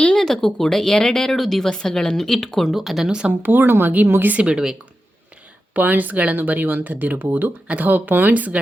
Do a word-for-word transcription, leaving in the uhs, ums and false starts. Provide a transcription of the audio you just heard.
ಎಲ್ಲದಕ್ಕೂ ಕೂಡ ಎರಡೆರಡು ದಿವಸಗಳನ್ನು ಇಟ್ಕೊಂಡು ಅದನ್ನು ಸಂಪೂರ್ಣವಾಗಿ ಮುಗಿಸಿಬಿಡಬೇಕು. ಪಾಯಿಂಟ್ಸ್ಗಳನ್ನು ಬರೆಯುವಂಥದ್ದಿರ್ಬೋದು ಅಥವಾ ಪಾಯಿಂಟ್ಸ್ಗಳ.